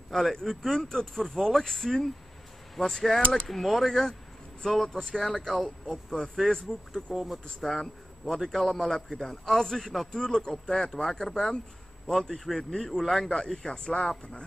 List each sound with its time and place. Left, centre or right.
0.1 s a man's voice: centre; by 14.4 s left